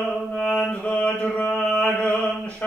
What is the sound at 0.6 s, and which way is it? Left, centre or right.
Mantra, left.